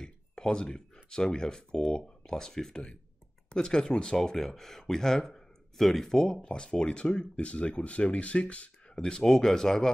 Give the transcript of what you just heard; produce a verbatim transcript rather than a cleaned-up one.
Positive. So we have four plus fifteen. Let's go through and solve now. We have thirty-four plus forty-two. This is equal to seventy-six. And this all goes over.